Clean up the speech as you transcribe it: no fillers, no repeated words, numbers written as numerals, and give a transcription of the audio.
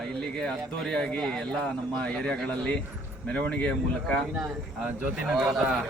ಇಲ್ಲಿಗೆ ಅದ್ದೂರಿಯಾಗಿ ಎಲ್ಲ ನಮ್ಮ ಏರಿಯಾಗಳಲ್ಲಿ ಮೆರವಣಿಗೆಯ ಮೂಲಕ ಜ್ಯೋತಿನಗರದ.